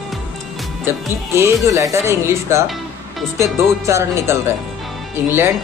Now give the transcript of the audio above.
जबकि ए जो लेटर है इंग्लिश का उसके दो उच्चारण निकल रहे हैं, इंग्लैंड।